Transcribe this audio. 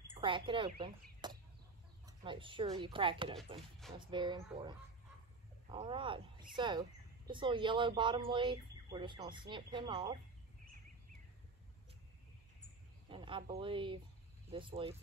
Crack it open. Make sure you crack it open. That's very important. All right, so this little yellow bottom leaf, we're just gonna snip him off. And I believe this leaf